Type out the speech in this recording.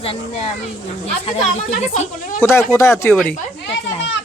জানি না, আমি সারা বাড়িতে গেছি। কোথায় কোথায় আত্মীয় বাড়ি? পেটলায়।